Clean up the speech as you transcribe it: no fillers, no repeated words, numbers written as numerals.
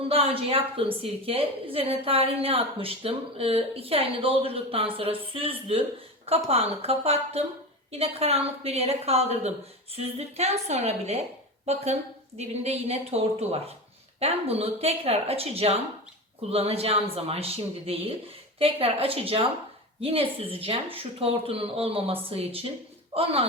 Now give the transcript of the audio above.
Daha önce yaptığım sirke, üzerine tarihini atmıştım. 2 ayını doldurduktan sonra süzdüm. Kapağını kapattım. Yine karanlık bir yere kaldırdım. Süzdükten sonra bile bakın dibinde yine tortu var. Ben bunu tekrar açacağım. Kullanacağım zaman, şimdi değil. Tekrar açacağım. Yine süzeceğim. Şu tortunun olmaması için. Ondan